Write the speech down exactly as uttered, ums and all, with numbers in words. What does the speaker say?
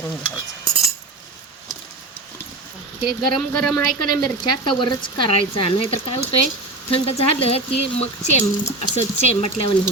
घ्यायचं. हे गरम गरम आहे का नाही मिरच्या, तवरच करायचा, नाहीतर काय होतंय, थंड झालं की मग चेंब असं चेंबटल्यावर.